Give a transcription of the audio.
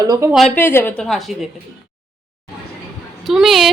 লোকে ভয় পেয়ে যাবে তোর হাসি দেখে। তুমি।